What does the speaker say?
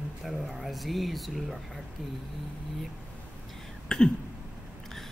Antal azizul hakim.